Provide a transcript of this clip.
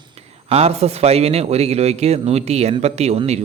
RSS 5-ന് ഒരു കിലോയ്ക്ക് 181 രൂപ.